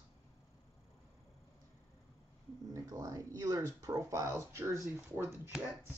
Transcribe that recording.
Nikolaj Ehlers profiles jersey for the Jets.